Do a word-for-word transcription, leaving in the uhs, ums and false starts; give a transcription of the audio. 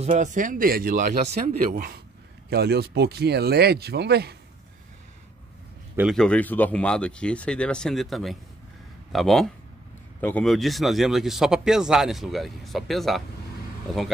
Vai acender, de lá já acendeu. Aquela ali aos pouquinhos é L E D, vamos ver. Pelo que eu vejo tudo arrumado aqui, isso aí deve acender também. Tá bom? Então, como eu disse, nós viemos aqui só pra pesar nesse lugar aqui. Só pesar. Nós vamos